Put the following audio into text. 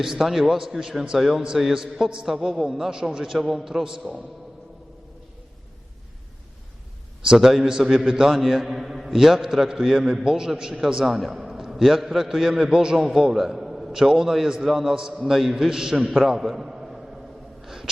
W stanie łaski uświęcającej jest podstawową naszą życiową troską. Zadajmy sobie pytanie, jak traktujemy Boże przykazania, jak traktujemy Bożą wolę, czy ona jest dla nas najwyższym prawem?